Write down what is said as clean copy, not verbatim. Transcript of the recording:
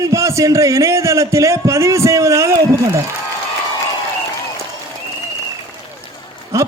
Pass என்ற இணையதளத்திலே பதிவு செய்வதாக ஒப்புக்கொண்டார்.